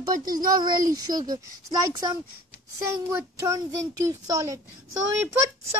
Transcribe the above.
But it's not really sugar. It's like some thing which turns into solid. So we put some.